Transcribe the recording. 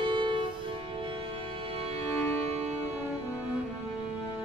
(no speech)